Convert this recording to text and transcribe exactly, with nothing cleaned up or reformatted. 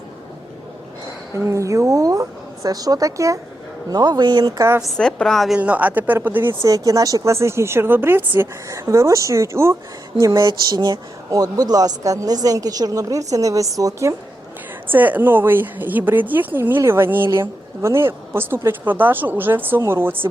New. Це що таке? Новинка, все правильно. А тепер подивіться, які наші класичні чорнобривці вирощують у Німеччині. От, будь ласка, низенькі чорнобривці, невисокі. Це новий гібрид їхній Мілі Ванілі. Вони поступлять в продажу уже в цьому році.